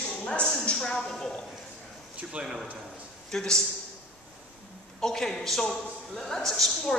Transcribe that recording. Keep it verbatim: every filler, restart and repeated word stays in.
Less than travel ball. You play in other towns. They're this. Okay, so let's explore.